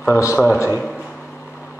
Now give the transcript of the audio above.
Verse 30.